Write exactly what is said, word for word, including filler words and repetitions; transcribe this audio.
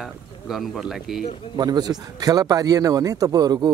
गर्नु पर्ला कि। भनेपछि फेला पारिएन भने तपाईँहरूको।